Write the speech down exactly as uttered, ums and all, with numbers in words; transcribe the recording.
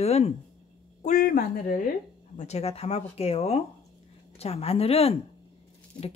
꿀 마늘을 한번 제가 담아 볼게요. 자, 마늘은 이렇게.